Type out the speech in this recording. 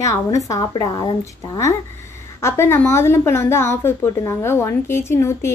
அவனும் சாப்பிட ஆரம்பிச்சிட்டான். அப்போ நான் மாதுளம்பழம் வந்து ஆஃபர் போட்டிருந்தாங்க. 1 kg 100.